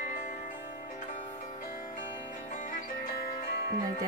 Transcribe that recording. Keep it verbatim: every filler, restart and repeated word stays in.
And I did.